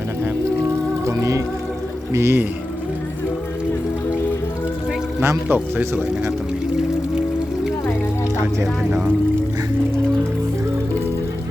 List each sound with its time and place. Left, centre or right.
1.0 s music: right
2.1 s speech: right
5.5 s a man's voice: right